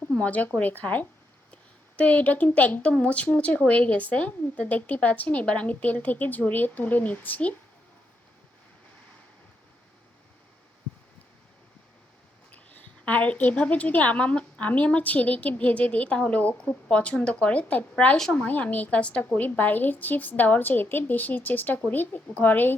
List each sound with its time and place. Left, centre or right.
0.2 s a woman's voice: left
12.5 s a woman's voice: left
18.4 s a woman's voice: left